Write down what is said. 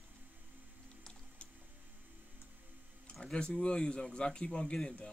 I guess we will use them because I keep on getting them.